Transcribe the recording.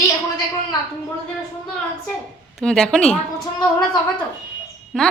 এখনো দেখলাম না, তুমি বলে দিলে সুন্দর লাগছে। তুমি দেখোনি? আমার পছন্দ হলে তবে তো। না।